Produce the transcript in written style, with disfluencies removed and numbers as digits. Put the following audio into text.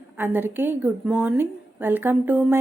అందరికీ good morning. Welcome to my